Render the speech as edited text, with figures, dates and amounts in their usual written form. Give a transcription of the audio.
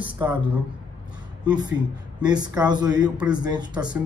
Estado, né? Enfim, nesse caso aí, o presidente está sendo